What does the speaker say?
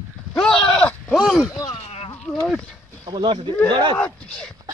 अब लड्छ, लड।